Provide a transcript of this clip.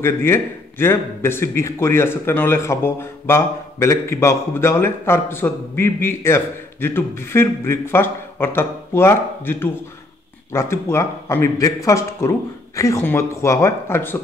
দিয়ে যে বেছি বিষ কৰি আছে তেনেহ'লে খাব বা বেলেগ কিবা অসুবিধা হ'লে। তাৰপিছত BBF, যিটো বিফোৰ ব্ৰেকফাষ্ট, অৰ্থাৎ পুৱাৰ যিটো ৰাতিপুৱা আমি ব্ৰেকফাষ্ট কৰোঁ সেই সময়ত খোৱা হয়। তাৰপিছত।